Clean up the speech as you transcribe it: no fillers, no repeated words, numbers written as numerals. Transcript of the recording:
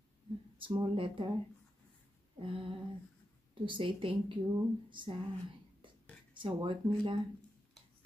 Small letter to say thank you sa work nila.